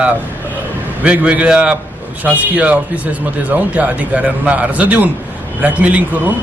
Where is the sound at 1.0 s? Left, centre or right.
Centre.